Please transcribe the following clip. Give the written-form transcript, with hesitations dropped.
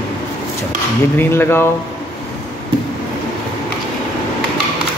चलो ये ग्रीन लगाओ।